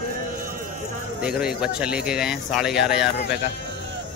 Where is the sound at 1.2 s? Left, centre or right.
Centre.